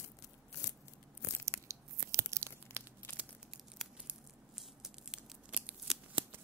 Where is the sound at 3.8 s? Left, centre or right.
Centre.